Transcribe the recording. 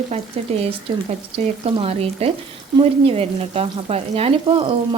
പച്ച ടേസ്റ്റും പച്ചയൊക്കെ മാറിയിട്ട് മുരിഞ്ഞ് വരണം കേട്ടോ. അപ്പോൾ ഞാനിപ്പോൾ